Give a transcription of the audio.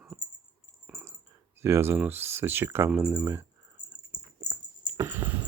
Зв'язано з сечокам'яними.